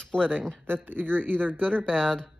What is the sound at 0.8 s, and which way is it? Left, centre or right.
Speech, right.